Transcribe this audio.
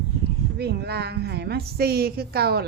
วิ่งล่างให้มา 4 คือเก่า